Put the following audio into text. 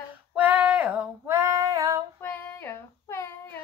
Way oh, way oh, way oh, way.